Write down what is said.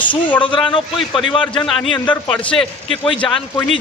શું વડોદરાનો કોઈ પરિવારજન આની અંદર પડશે કે કોઈ જાન કોઈની?